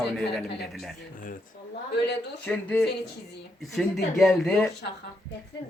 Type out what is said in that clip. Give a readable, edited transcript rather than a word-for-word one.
Edelim dediler. Evet. Böyle dur. Seni çizeyim. Şimdi geldi. Şaka. Getirin.